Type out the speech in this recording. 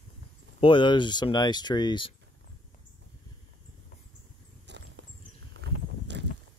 Boy, those are some nice trees.